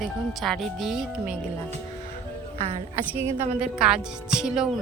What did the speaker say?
দেখুন চারিদিক মেঘলা। আর আজকে কিন্তু আমাদের কাজ ছিলও।